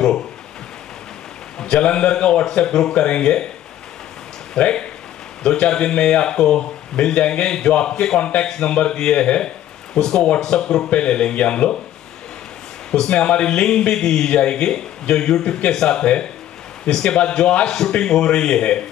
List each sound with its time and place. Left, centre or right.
1.6 s speech: centre
4.6 s speech: left
12.9 s speech: centre